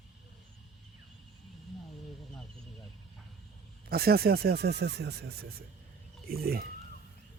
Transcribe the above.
আছে আছে আছে আছে আছে আছে আছে আছে আছে, এই যে।